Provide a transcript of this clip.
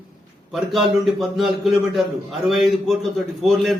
పర్కాల్ నుండి 14 కిలోమీటర్లు 65 కోట్లతోటి 4 లేన్.